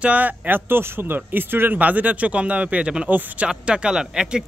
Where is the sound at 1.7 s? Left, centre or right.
Right.